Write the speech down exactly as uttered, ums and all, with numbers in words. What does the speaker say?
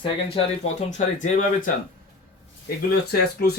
Second sari, প্রথম শাড়ি, যেভাবে চান। এগুলো হচ্ছে এক্সক্লুসিভ।